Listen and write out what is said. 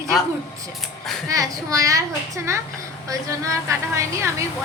ঘুরছে। হ্যাঁ, সময় আর হচ্ছে না, ওই জন্য আর কাটা হয়নি। আমি।